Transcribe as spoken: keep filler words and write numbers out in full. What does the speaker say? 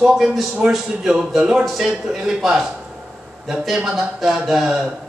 Spoken these words to Job, the Lord said to Eliphaz, the Teman, the, the